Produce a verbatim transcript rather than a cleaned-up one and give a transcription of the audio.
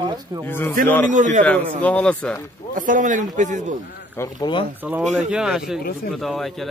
Yuzimizni yorug' ketamiz, xudo xolasa. Assalomu alaykum deb qo'ysangiz bo'ldi. Yorqin polvon. Assalomu alaykum, ana shu gruppada akalar.